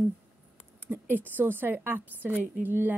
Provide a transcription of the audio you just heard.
It's also absolutely